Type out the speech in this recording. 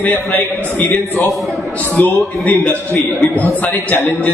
में अपना एक experience of snow in the industry, अभी बहुत सारे चैलेंजेस।